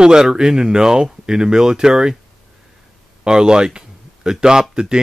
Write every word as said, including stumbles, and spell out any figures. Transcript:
That are in the know in the military are like, adopt the